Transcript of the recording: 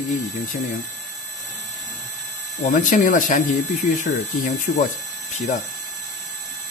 机已经清零。我们清零的前提必须是进行去过皮的。